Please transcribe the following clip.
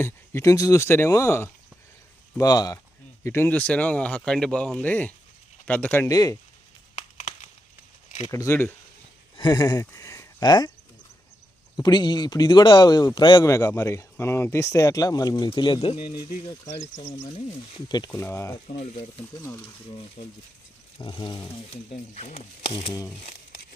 ఇటు నుంచి చూస్తేనేమో బా, ఇటు నుంచి చూస్తేనేమో ఆ కండి బాగుంది, పెద్ద కండి. ఇక్కడ చూడు. ఆ? ఇప్పుడు ఇది కూడా ప్రయోగమేగా మరి, మనం తీస్తే ఎట్లా మళ్ళీ మీకు తెలియద్దు. నేను ఇదిగా ఖాళీ స్థలం ఉందని పెట్టుకున్నావా? పక్కన వాళ్ళు పెడుతుంటే 4 రూపాయలు ఆహా. తింటాను. ఆహా.